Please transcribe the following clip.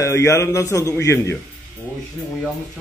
Yarından sonra tutmayacağım diyor. O işini o yalnız.